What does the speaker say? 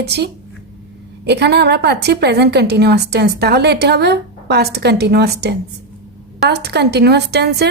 এখানে আমরা পাচ্ছি present continuous tense, তাহলে এটা হবে past continuous tense. Past continuous টেন্সের।